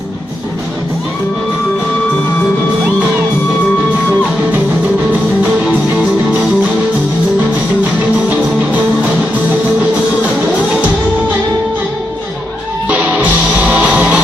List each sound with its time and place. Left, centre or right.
12.8 s music: centre